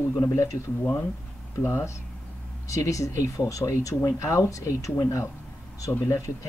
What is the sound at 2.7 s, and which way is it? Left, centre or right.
Speech, left.